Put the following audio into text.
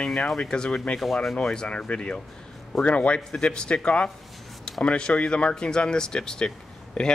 Now because it would make a lot of noise on our video. We're going to wipe the dipstick off. I'm going to show you the markings on this dipstick. It